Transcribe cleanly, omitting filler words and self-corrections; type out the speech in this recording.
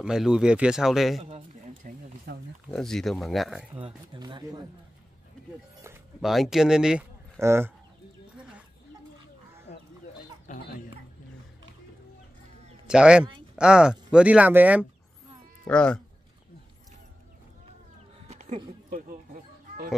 Mày lùi về phía sau đây. Để em tránh ra phía sau nhé. Có gì đâu mà ngại. Em ngại quá. Bảo anh Kiên lên đi. À. Chào em. À, vừa đi làm về em. À.